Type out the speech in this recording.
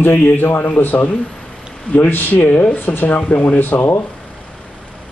현재 예정하는 것은 10시에 순천향병원에서.